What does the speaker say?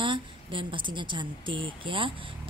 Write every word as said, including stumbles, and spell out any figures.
dan pastinya cantik ya.